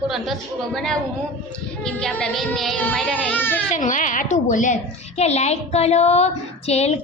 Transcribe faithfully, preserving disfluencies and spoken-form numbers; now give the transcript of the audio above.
ટસકુડો બનાવું હું, કેમ કે આપણા બેનને માર્યા હે ઇન્જેક્શન. હા, આટું બોલે કે લાઈક કરો, શેર.